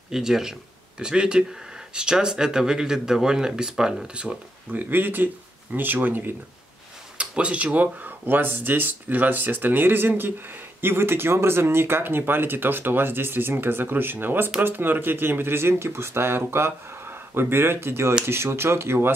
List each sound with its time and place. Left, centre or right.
0.1 s speech: centre
4.1 s speech: right
4.7 s speech: right
7.2 s speech: right